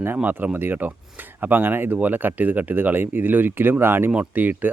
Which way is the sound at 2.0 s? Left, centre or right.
Right.